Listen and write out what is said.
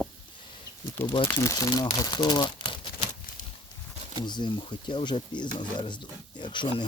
І побачимо, чи вона готова у зиму. Хоча вже пізно зараз, якщо не.